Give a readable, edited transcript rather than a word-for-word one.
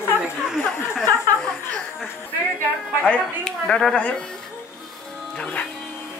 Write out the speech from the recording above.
Udah ya, jangan kebanyakan. Ayo, udah, ayo. Udah.